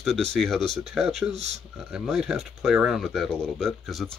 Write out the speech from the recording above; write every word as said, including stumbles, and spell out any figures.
To see how this attaches. I might have to play around with that a little bit because it's